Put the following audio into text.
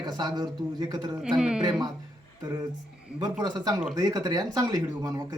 का सागर तू एकत्र चांगल्या प्रेमात, तर भरपूर असं चांगलं वाटतं. एकत्र या आणि चांगले व्हिडिओ बनवा.